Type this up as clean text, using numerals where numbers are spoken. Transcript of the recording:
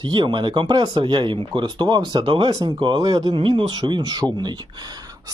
Є у мене компресор, я їм користувався довгесенько, але один мінус, що він шумний.